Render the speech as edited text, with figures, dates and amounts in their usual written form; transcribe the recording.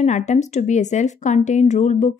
Attempts to be a self-contained rulebook.